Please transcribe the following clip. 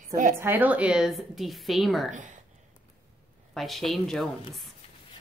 So the title is Defamer by Shane Jones.